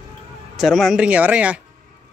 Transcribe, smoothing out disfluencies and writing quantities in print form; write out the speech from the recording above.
சரி, ரொம்ப நன்றிங்க, வரேன்யா.